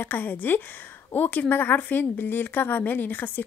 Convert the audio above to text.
هذه. وكيف ما عارفين باللي الكراميل يعني خاص.